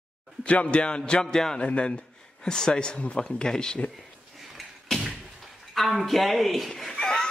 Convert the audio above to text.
Jump down, jump down, and then say some fucking gay shit. I'm gay.